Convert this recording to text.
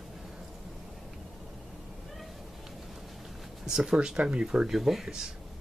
It's the first time you've heard your voice.